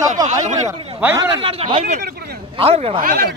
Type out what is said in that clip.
Aadhaar கார்டா?